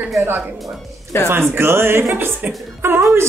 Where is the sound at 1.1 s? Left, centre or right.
Left.